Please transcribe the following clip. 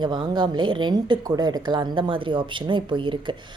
வாங்காமலே ரெண்ட்டுக்கு கூட எடுக்கலாம். அந்த மாதிரி ஆப்ஷனும் இப்போ இருக்குது.